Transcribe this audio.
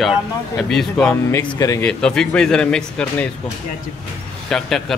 अभी इसको हम मिक्स करेंगे। तौफीक भाई ज़रा मिक्स करने इसको, टक टक कर।